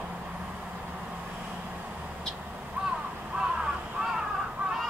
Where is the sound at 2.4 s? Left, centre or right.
Right.